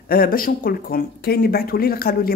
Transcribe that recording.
باش نقول لكم كاين اللي بعثوا لي قالوا لي.